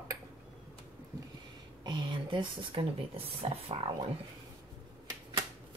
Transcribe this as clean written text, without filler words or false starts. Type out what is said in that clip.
And this is going to be the sapphire one.